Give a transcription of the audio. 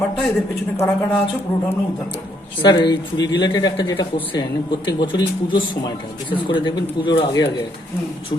ব্যাপারটা, এদের পেছনে কারা কারা আছে পুরোটা আমরা উদ্ধার করবো। স্যার, এই চুরি রিলেটেড একটা যেটা কোশ্চেন, প্রত্যেক বছরই পুজোর সময়টা বিশেষ করে দেখবেন পুজোর আগে আগে চুরি।